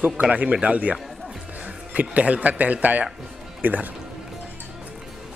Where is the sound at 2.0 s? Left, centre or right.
Right.